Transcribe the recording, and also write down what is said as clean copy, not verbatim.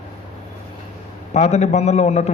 పాత నిబంధనలో ఉన్నటువంటి.